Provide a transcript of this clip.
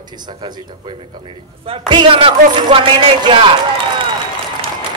9 kazi itakuwa imekamilika. Piga makofi kwa meneja.